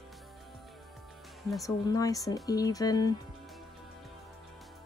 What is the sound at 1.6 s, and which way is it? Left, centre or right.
Speech, centre.